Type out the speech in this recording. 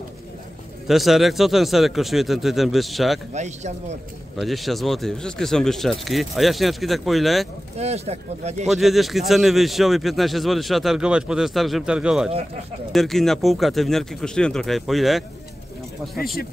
Ten serek, co ten serek kosztuje, ten bystrzak? 20 zł. 20 zł. Wszystkie są bystrzaczki. A jaśniaczki tak po ile? Też tak po 20. Po dwie dyszki ceny wyjściowe, 15 zł trzeba targować, potem start, żeby targować. Winerki na półka, te winerki kosztują trochę. Po ile? No, po